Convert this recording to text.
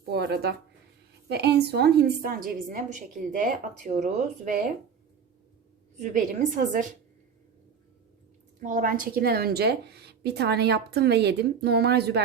Bu arada. Ve en son Hindistan cevizine bu şekilde atıyoruz ve züberimiz hazır. Valla ben çekimden önce bir tane yaptım ve yedim. Normal züber.